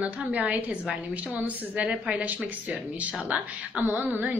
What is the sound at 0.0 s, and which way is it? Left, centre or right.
A woman's voice, right.